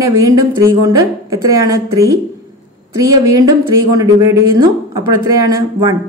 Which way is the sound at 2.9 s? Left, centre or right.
Centre.